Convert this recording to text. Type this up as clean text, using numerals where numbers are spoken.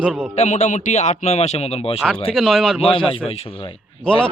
ধরবো? এটা মোটামুটি 8-9 মাসের মতন বয়স হবে। 8 থেকে 9 মাস বয়স আছে। বয়স হবে ভাই। গলা।